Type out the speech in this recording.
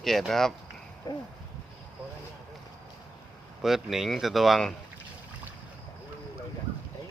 เกตนะครับ เปิดหนิงจะตวง